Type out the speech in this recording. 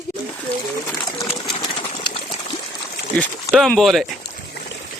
ഇഷ്ടം പോലെ.